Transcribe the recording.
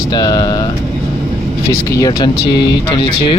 The fiscal year 2022.